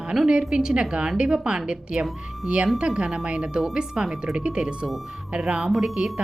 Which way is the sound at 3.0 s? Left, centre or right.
Right.